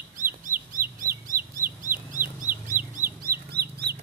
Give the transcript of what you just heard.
(no speech)